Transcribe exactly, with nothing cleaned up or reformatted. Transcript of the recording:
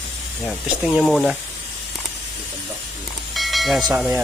Yan, testing nyo muna. Yan, sa ano yan.